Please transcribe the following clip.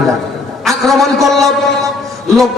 আক্রমণ করল। লোক।